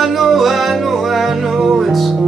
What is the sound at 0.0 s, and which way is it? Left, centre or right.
Music, centre.